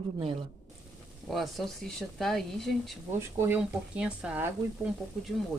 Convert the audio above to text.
Nela. Ó, a salsicha tá aí, gente. Vou escorrer um pouquinho essa água e pôr um pouco de molho.